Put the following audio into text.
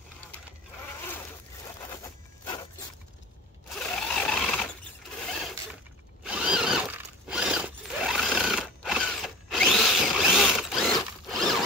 (no speech)